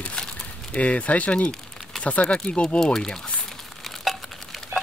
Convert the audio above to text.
最初にささがきごぼうを入れます。